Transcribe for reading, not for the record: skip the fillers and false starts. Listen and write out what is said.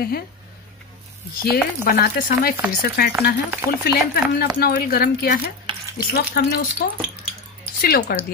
हैं। ये बनाते समय फिर से फेंटना है। फुल फ्लेम पे हमने अपना ऑयल गरम किया है, इस वक्त हमने उसको स्लो कर दिया।